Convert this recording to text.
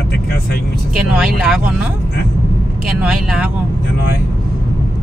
Zacatecas hay muchas Que no hay lago, ¿no? ¿Eh? Que no hay lago. Ya no hay.